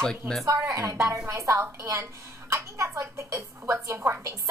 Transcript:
Like smarter and I bettered myself, and I think that's like what's the important thing.